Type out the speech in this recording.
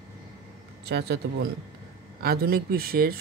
চাচাতো বোন। আধুনিক বিশ্বের।